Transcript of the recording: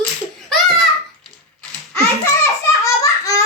Arkadaşlar ama.